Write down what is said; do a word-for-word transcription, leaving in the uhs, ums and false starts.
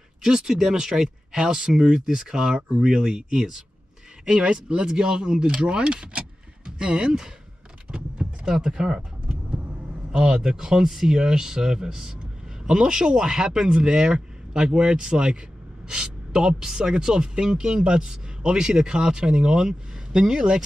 just to demonstrate how smooth this car really is. Anyways, let's get on the drive and start the car up. Oh, the concierge service. I'm not sure what happens there, like where it's like stops, like it's sort of thinking, but it's obviously the car turning on. The new Lexus.